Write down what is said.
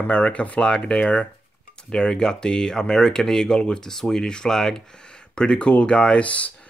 American flag there. There you got the American eagle with the Swedish flag. Pretty cool, guys.